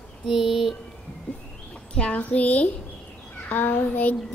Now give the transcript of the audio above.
Des carrés avec.